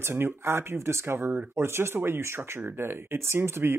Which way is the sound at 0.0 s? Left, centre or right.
Right.